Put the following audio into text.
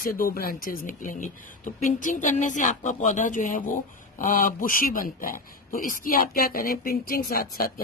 से दो ब्रांचेस निकलेंगी। तो पिंचिंग करने से आपका पौधा जो है वो बुशी बनता है। तो इसकी आप क्या करें, पिंचिंग साथ साथ।